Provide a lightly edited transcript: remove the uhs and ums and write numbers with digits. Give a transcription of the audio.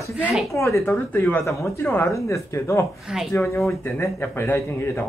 自然光で撮るという技ももちろんあるんですけど、必要に応じてね、やっぱりライティング入れた方